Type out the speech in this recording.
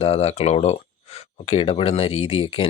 ദാതാക്കളോടോ ഒക്കെ ഇടപെടുന്ന രീതിയൊക്കെ.